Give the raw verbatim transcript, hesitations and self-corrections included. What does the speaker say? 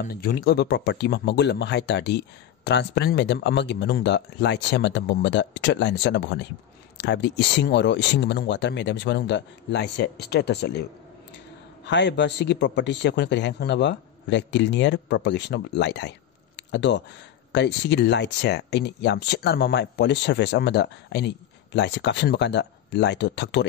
ꯌꯥꯝꯅ ꯌꯨꯅꯤꯛ ꯑꯣꯏꯕ ꯄ꯭ꯔꯣꯄꯔꯇꯤ ꯑꯃ, ꯃꯒꯨꯟ ꯑꯃ ꯍꯥꯏ ꯇꯥꯔꯗꯤ ꯇ꯭ꯔꯥꯟꯁꯄꯦꯔꯦꯟ ꯃꯦꯗꯤꯌꯝ ꯑꯃꯒꯤ ꯃꯅꯨꯡꯗ ꯂꯥꯏꯠꯁꯦ ꯃꯇꯝ ꯄꯨꯝꯕꯗ ꯁ꯭ꯇ꯭ꯔꯦꯠ ꯂꯥꯏꯟꯗ ꯆꯠꯅꯕ ꯍꯣꯠꯅꯩ꯫ ꯍꯥꯏꯕꯗꯤ ꯏꯁꯤꯡ ꯑꯣꯏꯔꯣ, ꯏꯁꯤꯡꯒꯤ ꯃꯅꯨꯡ ꯋꯥꯇꯔ ꯃꯦꯗꯤꯌꯝꯁꯤ ꯃꯅꯨꯡꯗ ꯂꯥꯏꯠꯁꯦ ꯁ꯭ꯇ꯭ꯔꯦꯠꯇ ꯆꯠꯂꯦꯕ꯫ ꯍꯥꯏꯔꯤꯕ ꯁꯤꯒꯤ ꯄ꯭ꯔꯣꯄꯔꯇꯤꯁꯦ ꯑꯩꯈꯣꯏꯅ ꯀꯔꯤ ꯍꯥꯏꯅ ꯈꯪꯅꯕ? ꯔꯦꯛꯇꯤꯂꯤꯅꯤꯌꯔ propagation of light ꯍꯥꯏ꯫ ꯑꯗꯣ ꯀꯔꯤ ꯁꯤꯒꯤ ꯂꯥꯏꯠꯁꯦ ꯑꯩꯅ ꯌꯥꯝ ꯁꯤꯠ ꯅꯥꯟꯕ ꯃꯥꯏ ꯄꯣꯂꯤꯁ ꯁꯔꯐꯦꯁ ꯑꯃꯗ ꯑꯩꯅ ꯂꯥꯏꯠꯁꯦ ꯀꯥꯞꯁꯤꯟꯕ ꯀꯥꯟꯗ ꯂꯥꯏꯠꯇꯣ ꯊꯛꯇꯣꯔꯛꯑꯦ꯫